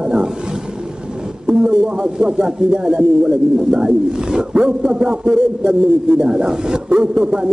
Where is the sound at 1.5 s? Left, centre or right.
Right.